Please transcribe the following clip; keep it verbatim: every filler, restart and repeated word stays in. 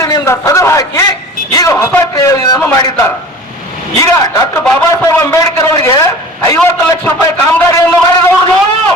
ತೆಗೆದು ಹಾಕಿ ಈಗ ಹೊಸ ಕ್ರಿಯಾ ಯೋಜನೆಯನ್ನು ಮಾಡಿದ್ದಾರೆ. ಈಗ ಡಾಕ್ಟರ್ ಬಾಬಾ ಸಾಹೇಬ್ ಅಂಬೇಡ್ಕರ್ ಅವರಿಗೆ ಐವತ್ತು ಲಕ್ಷ ರೂಪಾಯಿ ಕಾಮಗಾರಿಯನ್ನು ಮಾಡಿದವರು ನಾವು.